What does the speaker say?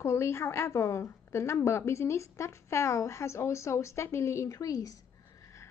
Equally, however, the number of businesses that fail has also steadily increased.